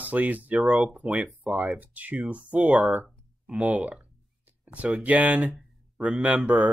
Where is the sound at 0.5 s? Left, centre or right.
Centre.